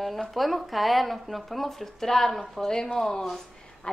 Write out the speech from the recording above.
Nos podemos caer, nos podemos frustrar, nos podemos